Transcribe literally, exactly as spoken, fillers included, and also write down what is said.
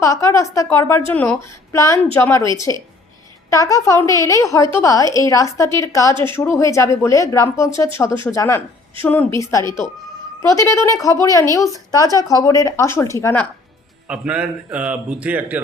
পাকা রাস্তা করবার জন্য প্ল্যান জমা রয়েছে। টাকা ফান্ডে এলেই হয়তোবা এই রাস্তাটির কাজ শুরু হয়ে যাবে বলে গ্রাম পঞ্চায়েত সদস্য জানান। শুনুন বিস্তারিত প্রতিবেদনে খবরিয়া নিউজ, তাজা খবরের আসল ঠিকানা। আপনার আহ, বুথে একটা।